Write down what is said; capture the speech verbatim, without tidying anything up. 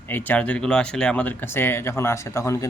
এই চার্জারগুলো আসলে আমাদের কাছে যখন আসে তখন কিন্তু।